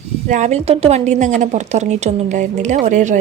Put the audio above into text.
രാവിലെ തൊട്ട് വണ്ടിയിൽ നിന്ന് അങ്ങനെ പുറത്തിറങ്ങിയിട്ടൊന്നും ഉണ്ടായിരുന്നില്ല. ഒരേ.